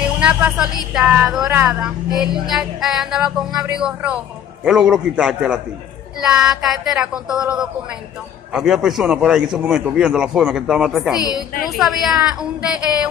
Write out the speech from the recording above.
Una pasolita dorada, él andaba con un abrigo rojo. Él logró quitarte a ti. La cartera con todos los documentos. Había personas por ahí en ese momento viendo la forma que estaban atracando. Sí, incluso había un